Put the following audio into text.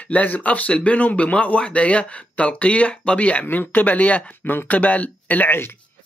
لازم افصل بينهم بماء واحدة هي تلقيح طبيعي من قبل العجل.